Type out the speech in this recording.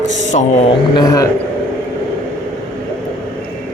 2นะฮะ